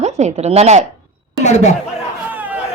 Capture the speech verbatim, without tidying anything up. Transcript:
செய்திருந்தனர். மாடுப்பா.